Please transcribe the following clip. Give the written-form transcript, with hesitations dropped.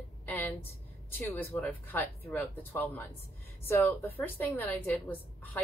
and 2 is what I've cut throughout the 12 months. So the first thing that I did was